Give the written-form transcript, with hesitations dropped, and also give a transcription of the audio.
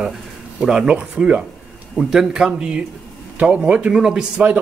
Oder noch früher. Und dann kamen die Tauben heute nur noch bis 2,